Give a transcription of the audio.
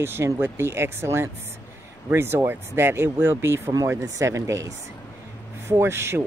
With the Excellence Resorts that it will be for more than 7 days. For sure.